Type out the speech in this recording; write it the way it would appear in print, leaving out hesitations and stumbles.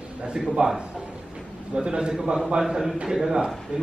Rasa kebas. Sebab tu rasa kebas-kebas selalu check darah. Tengok.